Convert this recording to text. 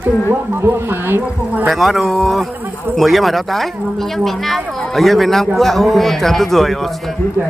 Baengh orn oc. Muoz yiem haaix ndau daaih? Yiem Việt Nam Guoqv oc, jangx duqv nzueic oc.